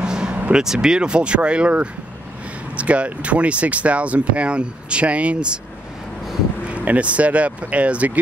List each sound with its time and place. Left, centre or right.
0.0 s vehicle: centre
0.5 s speech: centre
6.7 s speech: right